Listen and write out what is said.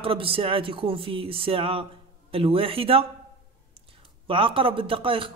عقرب الساعات يكون في الساعة 1، وعقرب الدقائق.